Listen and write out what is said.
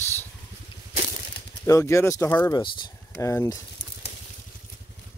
It'll get us to harvest, and